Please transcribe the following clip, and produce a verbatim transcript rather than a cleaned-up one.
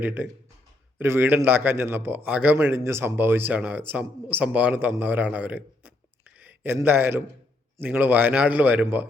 വേണ്ടിയിട്ട് ഒരു വീടുണ്ടാക്കാൻ ചെന്നപ്പോൾ അകമഴിഞ്ഞ് സംഭവിച്ചാണ് സംഭാവന തന്നവരാണവർ. എന്തായാലും നിങ്ങൾ വയനാട്ടിൽ വരുമ്പോൾ.